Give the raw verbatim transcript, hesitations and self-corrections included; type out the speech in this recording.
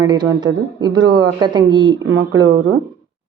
ಮಾಡಿರುವಂಥದ್ದು. ಇಬ್ಬರು ಅಕ್ಕ ತಂಗಿ ಮಕ್ಕಳು ಅವರು.